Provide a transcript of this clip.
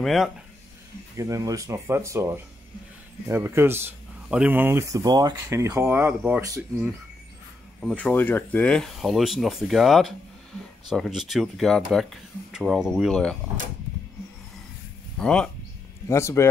Out, you can then loosen off that side. Now because I didn't want to lift the bike any higher, the bike's sitting on the trolley jack there, I loosened off the guard so I could just tilt the guard back to roll the wheel out. Alright, that's about